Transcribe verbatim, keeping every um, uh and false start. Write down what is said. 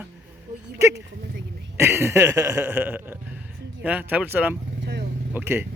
어, 이 방이 검은색이네. 야, 잡을 사람. 저요. 오케이.